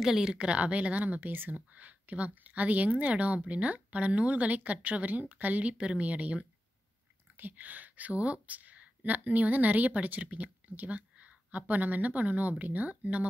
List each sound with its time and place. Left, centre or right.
0.0 s speech: centre
0.4 s speech: right